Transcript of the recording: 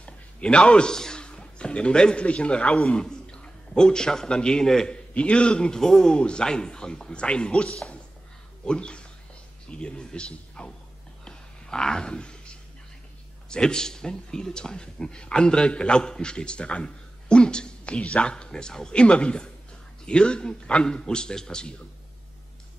Hinaus in den unendlichen Raum, Botschaften an jene, die irgendwo sein konnten, sein mussten und, wie wir nun wissen, auch waren. Selbst wenn viele zweifelten, andere glaubten stets daran. Und sie sagten es auch immer wieder. Irgendwann musste es passieren.